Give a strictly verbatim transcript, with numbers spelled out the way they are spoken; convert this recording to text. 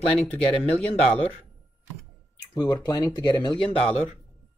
Planning to get a million dollar. We were planning to get a million dollar.